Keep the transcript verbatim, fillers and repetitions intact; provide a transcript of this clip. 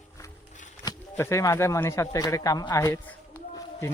तसंही माझं मनीष आत्याकडे काम आहेच.